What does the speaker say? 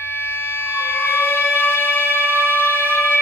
(no speech)